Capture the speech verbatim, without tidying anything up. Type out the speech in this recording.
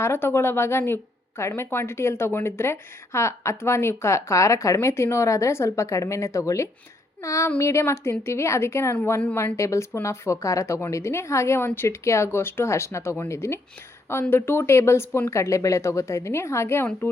ಖಾರ ತೊಗೊಳ್ಳೋವಾಗ ನೀವು ಕಡಿಮೆ ಕ್ವಾಂಟಿಟಿಯಲ್ಲಿ ತೊಗೊಂಡಿದ್ರೆ ಅಥವಾ ನೀವು ಖಾರ ಕಡಿಮೆ ತಿನ್ನೋರಾದರೆ ಸ್ವಲ್ಪ ಕಡಿಮೆನೇ ತೊಗೊಳ್ಳಿ. ನಾ ಮೀಡಿಯಮಾಗಿ ತಿಂತೀವಿ, ಅದಕ್ಕೆ ನಾನು one one table spoon of ಖಾರ ತೊಗೊಂಡಿದ್ದೀನಿ. ಹಾಗೆ ಒಂದು ಚಿಟಿಕೆ ಆಗುವಷ್ಟು ಅರಿಶಿನ ತೊಗೊಂಡಿದ್ದೀನಿ. ಒಂದು two table spoon ಕಡಲೆಬೇಳೆ ತೊಗೋತಾ ಇದ್ದೀನಿ. ಹಾಗೆ ಒಂದು ಟೂ.